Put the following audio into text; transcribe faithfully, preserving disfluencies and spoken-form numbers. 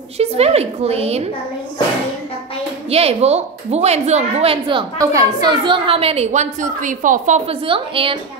She's very clean. Yeah, Vũ. Vũ and Dương. Vũ and Dương. Okay, so Dương, how many? One, two, three, four. Four for Dương and